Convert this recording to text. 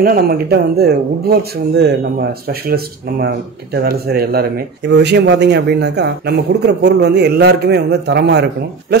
நம்ம கிட்ட வந்து வுட் ஒர்க்ஸ் வந்து நம்ம ஸ்பெஷலிஸ்ட், நம்ம கிட்ட வேலை செய்கிற எல்லாருமே. இப்போ விஷயம் பார்த்தீங்க அப்படின்னாக்கா நம்ம கொடுக்குற பொருள் வந்து எல்லாருக்குமே வந்து தரமாக இருக்கணும். ப்ளஸ்